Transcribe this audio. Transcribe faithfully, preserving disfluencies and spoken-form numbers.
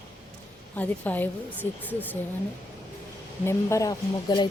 అది five six seven number of మొగ్గలు.